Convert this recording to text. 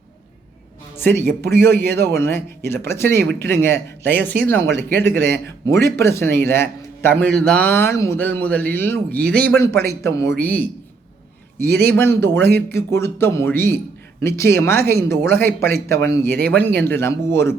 சரி, எப்படியோ ஏதோ ஒன்று இந்த பிரச்சனையை விட்டுடுங்க. தயவுசெய்து நான் உங்கள்ட்ட கேட்டுக்கிறேன், மொழி பிரச்சனையில் தமிழ்தான் முதல் முதலில் இறைவன் படைத்த மொழி, இறைவன் இந்த உலகிற்கு கொடுத்த மொழி. நிச்சயமாக இந்த உலகை படைத்தவன் இறைவன் என்று நம்புவோருக்கு.